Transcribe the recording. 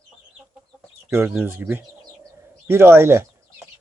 Gördüğünüz gibi. Bir aile.